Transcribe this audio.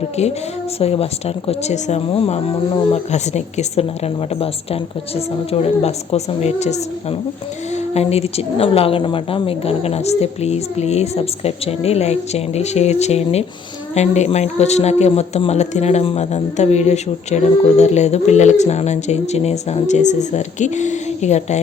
ఊరికి. సో ఇక బస్ స్టాండ్కి వచ్చేసాము. మా అమ్మను మా కజిన్ ఎక్కిస్తున్నారనమాట. బస్ స్టాండ్కి వచ్చేసాము. చూడండి, బస్ కోసం వెయిట్ చేస్తున్నాను. అండ్ ఇది చిన్న వ్లాగ్ అనమాట. మీకు కనుక నచ్చితే please please subscribe చేయండి, లైక్ చేయండి, షేర్ చేయండి. అండ్ మా ఇంటికి వచ్చినాక మొత్తం మళ్ళీ తినడం అదంతా వీడియో షూట్ చేయడం కుదరలేదు. పిల్లలకి స్నానం చేయించి నేను స్నానం చేసేసరికి ఇక టైం.